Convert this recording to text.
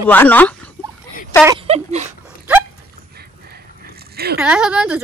Wano.